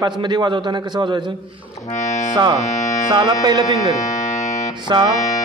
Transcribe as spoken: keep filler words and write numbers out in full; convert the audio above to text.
पाचमध्ये वाजवताना कसं वाजवायचं? सा, साला पहिलं फिंगर, सा.